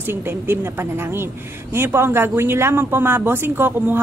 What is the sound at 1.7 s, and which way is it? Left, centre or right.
Speech, right.